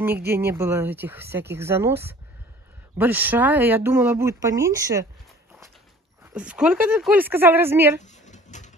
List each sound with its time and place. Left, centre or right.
0.3 s speech: centre
6.3 s speech: centre
8.0 s a sound: centre